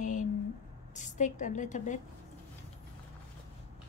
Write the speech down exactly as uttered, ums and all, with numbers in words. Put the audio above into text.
And stick a little bit.